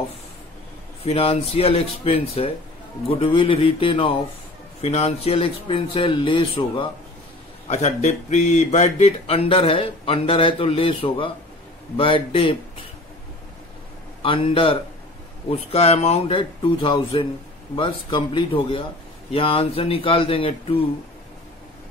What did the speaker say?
Financial expense है, goodwill written off financial expense है, less होगा। अच्छा, bad debt under है, अंडर है तो लेस होगा। Bad debt under उसका अमाउंट है 2000, बस कंप्लीट हो गया। यहां आंसर निकाल देंगे 2।